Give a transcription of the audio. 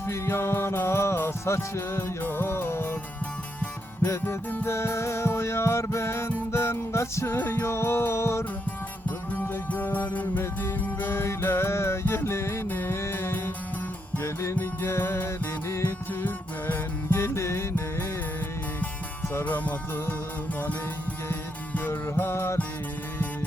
Bir yana saçıyor. Ne dedim de o yar benden kaçıyor. Ömrümde görmedim böyle gelini. Gelini gelini Türkmen gelini. Saramadım aney gel gör hali.